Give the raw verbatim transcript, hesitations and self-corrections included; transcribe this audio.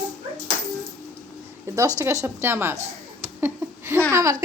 দশ টাকা সবটা আমার। আমার।